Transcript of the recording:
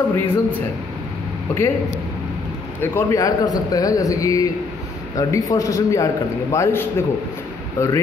Reasons हैं। Okay, एक और भी ऐड कर सकते हैं, जैसे कि डिफॉरेस्टेशन भी ऐड कर देंगे। बारिश देखो।